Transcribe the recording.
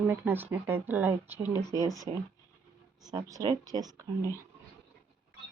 మీకు నచ్చినట్లయితే లైక్ చేయండి, షేర్ చేయండి, సబ్స్క్రైబ్ చేసుకోండి.